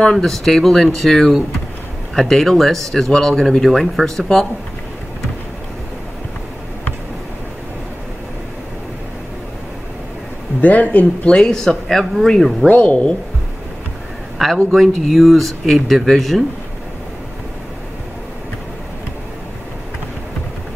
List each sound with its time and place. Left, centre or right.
0.0 s speech: centre
10.6 s speech: left
11.2 s speech: centre
12.6 s a woman's voice: left
14.4 s speech: centre